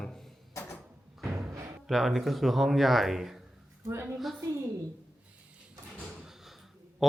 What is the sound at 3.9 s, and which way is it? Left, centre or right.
Speech, right.